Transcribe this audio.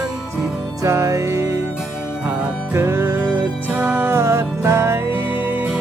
จิตใจ หากเกิดชาติไหน